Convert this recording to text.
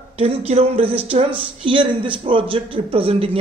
10 kilo ohm resistance here in this project representing